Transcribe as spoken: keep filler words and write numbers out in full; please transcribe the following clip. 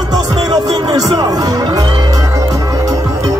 Those middle fingers up.